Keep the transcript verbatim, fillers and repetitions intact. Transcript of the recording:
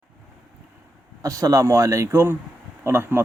আসসালামু আলাইকুম রহমত।